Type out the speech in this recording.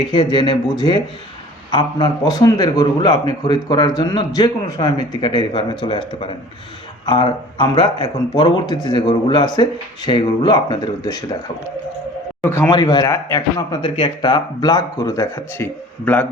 দেখে জেনে বুঝে আপনার পছন্দের গরুগুলো আপনি খরিদ করার জন্য যে কোনো সময় মৃত্তিকা ডেয়ারি ফার্মে চলে আসতে পারেন। আর আমরা এখন পরবর্তীতে যে গরুগুলো আছে সেই গরুগুলো আপনাদের উদ্দেশ্যে দেখাবো। তো খামারি ভাইরা, এখন আপনাদেরকে একটা ব্ল্যাক গরু দেখাচ্ছি। ব্ল্যাক।